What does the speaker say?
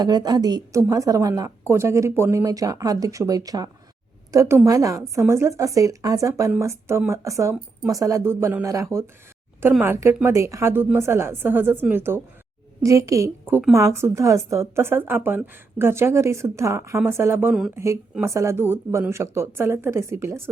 सगळ्यात आधी तुम्हा सर्वांना कोजागिरी पौर्णिमेच्या हार्दिक शुभेच्छा. तर तुम्हाला समजलंच असेल, आज आपण मस्त असं मसाला दूध बनवणार आहोत. तर मार्केटमध्ये हा दूध मसाला सहजच मिळतो, जे की खूप महागसुद्धा असतं. तसंच आपण घरच्या घरीसुद्धा हा मसाला बनवून हे मसाला दूध बनवू शकतो. चला तर रेसिपीला.